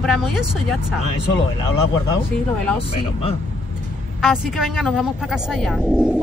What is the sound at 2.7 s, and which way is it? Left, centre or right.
Speech, centre.